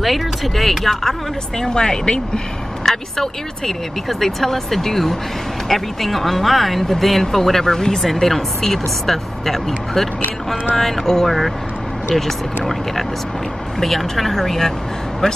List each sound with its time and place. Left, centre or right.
0.0 s speech: centre
1.6 s speech: centre
2.8 s speech: centre
13.7 s speech: centre